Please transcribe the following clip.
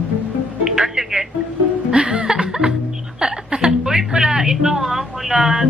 Ah, sige. Uy, mula ito ha, mula.